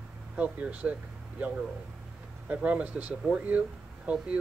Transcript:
Healthy or sick, young or old. I promise to support you, help you,